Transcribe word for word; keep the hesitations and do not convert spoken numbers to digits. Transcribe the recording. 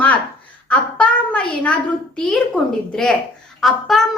ಅಪ್ಪ ಅಮ್ಮ ಏನಾದ್ರೂ ತೀರ್ಕೊಂಡಿದ್ರೆ, ಅಪ್ಪ ಅಮ್ಮ.